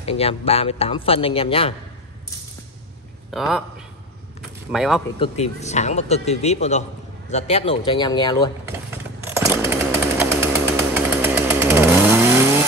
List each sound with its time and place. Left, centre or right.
0.0 s speech: centre
3.3 s a man's voice: centre
4.7 s a man's voice: centre
5.2 s a man's voice: centre
9.2 s chainsaw: centre